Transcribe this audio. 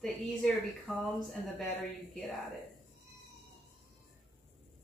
the easier it becomes and the better you get at it.